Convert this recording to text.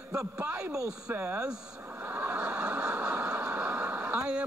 The Bible says I am.